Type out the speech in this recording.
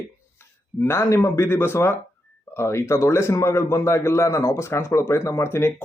ನಾನು ನಿಮ್ಮ ಬೀದಿ ಬಸವ. ಈ ಥರದ ಒಳ್ಳೆ ಸಿನಿಮಾಗಳು ಬಂದಾಗೆಲ್ಲ ನಾನು ವಾಪಸ್ ಕಾಣಿಸ್ಕೊಳ್ಳೋ ಪ್ರಯತ್ನ ಮಾಡ್ತೀನಿ.